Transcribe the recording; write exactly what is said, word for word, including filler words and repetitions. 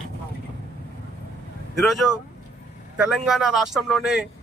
ఈరోజు తెలంగాణ రాష్ట్రంలోని.